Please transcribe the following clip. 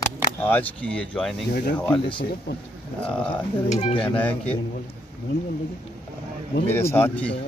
आज की ये ज्वाइनिंग के हवाले से कहना है कि मेरे साथी।